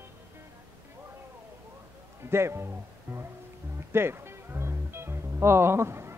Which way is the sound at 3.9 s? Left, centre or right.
Right.